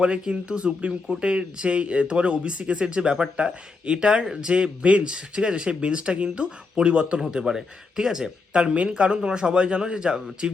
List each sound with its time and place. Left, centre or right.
0.0 s speech: right
7.2 s speech: centre
8.5 s speech: right